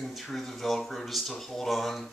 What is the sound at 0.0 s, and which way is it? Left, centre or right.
Speech, centre.